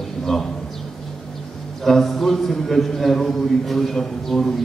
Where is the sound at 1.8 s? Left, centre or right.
Centre.